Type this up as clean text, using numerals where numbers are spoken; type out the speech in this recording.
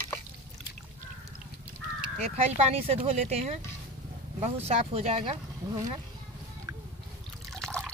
ये फैल पानी से धो लेते हैं, बहुत साफ हो जाएगा घोंघा।